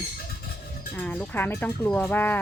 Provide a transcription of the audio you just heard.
ลูกค้าไม่ต้องกลัวว่า